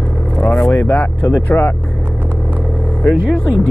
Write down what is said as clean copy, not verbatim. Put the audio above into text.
We're on our way back to the truck. There's usually